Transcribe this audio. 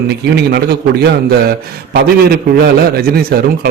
இன்னைக்கு ஈவினிங் நடக்கக்கூடிய அந்த பதவியேற்பு விழாவில் ரஜினி சாரும்.